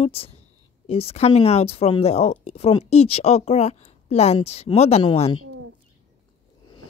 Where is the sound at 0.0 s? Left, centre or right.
Left.